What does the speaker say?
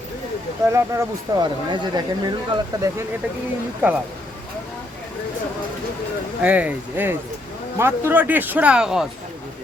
তাহলে আপনারা বুঝতে পারবেন। এই যে দেখেন মেরুন কালারটা দেখেন, এটা কি ইউনিক কালার। এই যে মাত্র 150 টাকা গজ।